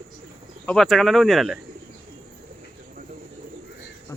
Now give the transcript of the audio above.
അപ്പോൾ പച്ചക്കണ്ണന്റെ കുഞ്ഞിനല്ലേ?